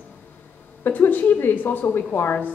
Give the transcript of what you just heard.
But to achieve this also requires